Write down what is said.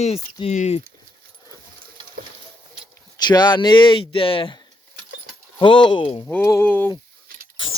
Місті. Ча не йде. Гоу, гоу.